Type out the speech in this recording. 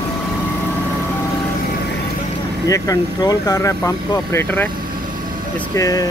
ये कंट्रोल कर रहा है पंप को, ऑपरेटर है। इसके।